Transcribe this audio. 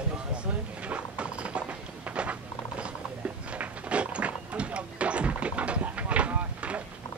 Honestly.